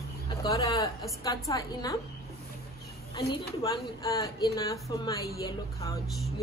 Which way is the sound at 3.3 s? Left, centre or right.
Centre.